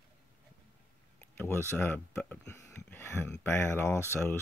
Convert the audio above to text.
was bad also.